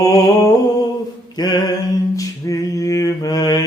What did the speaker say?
Of gençliğime.